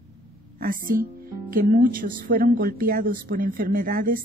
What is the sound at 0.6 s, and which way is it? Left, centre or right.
Speech, right.